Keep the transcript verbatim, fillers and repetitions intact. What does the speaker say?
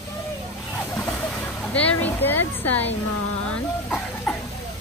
Very good, Simon.